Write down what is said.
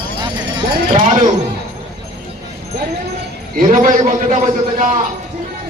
చాలు. 21వ జతగా.